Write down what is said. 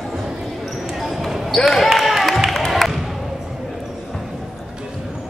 Good.